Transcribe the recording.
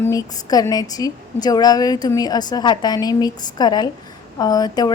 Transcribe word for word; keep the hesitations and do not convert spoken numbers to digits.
Mix करण्याची. जेवढा वेळ तुम्ही असं हाताने मिक्स कराल तेवढा.